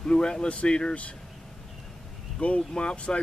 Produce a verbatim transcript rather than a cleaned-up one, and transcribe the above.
Blue Atlas cedars, gold mop cypress.